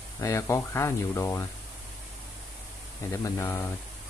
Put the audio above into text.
Đây có khá là nhiều đồ nè. Này để mình.